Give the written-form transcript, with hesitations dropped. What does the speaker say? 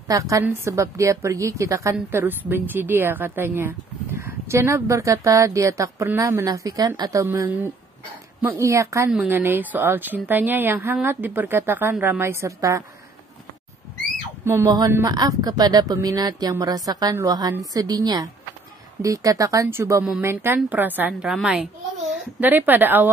Takkan sebab dia pergi kita kan terus benci dia, katanya. Jenab berkata dia tak pernah menafikan atau mengiyakan mengenai soal cintanya yang hangat diperkatakan ramai serta memohon maaf kepada peminat yang merasakan luahan sedihnya. Dikatakan cuba memainkan perasaan ramai. Daripada awal.